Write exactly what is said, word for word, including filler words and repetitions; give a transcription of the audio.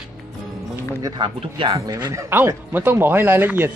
มึงมึงจะถามกูทุกอย่างเลยไหมเนี่ย เอ้า มันต้องบอกให้รายละเอียด